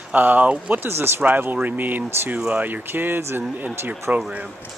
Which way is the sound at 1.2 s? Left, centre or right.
Right.